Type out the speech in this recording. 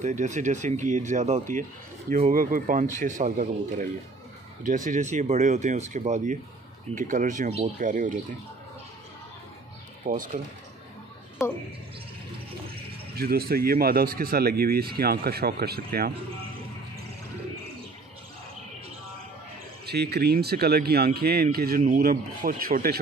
जैसे जैसे इनकी एज ज़्यादा होती है, ये होगा कोई 5-6 साल का कबूतर है ये। जैसे जैसे ये बड़े होते हैं उसके बाद ये इनके कलर्स जो हैं बहुत प्यारे हो जाते हैं। पॉज करो। जी दोस्तों, ये मादा उसके साथ लगी हुई है, इसकी आंख का शौक कर सकते हैं आप। अच्छा, ये क्रीम से कलर की आंखें हैं, इनके जो नूर हैं बहुत छोटे।